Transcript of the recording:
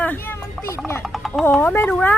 เนี่ยมันติดเนี่ย โอ้โหแม่ดูนะ